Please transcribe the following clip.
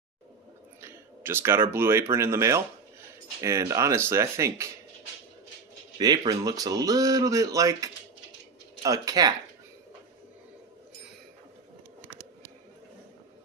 Just got our Blue Apron in the mail, and honestly, I think the apron looks a little bit like a cat.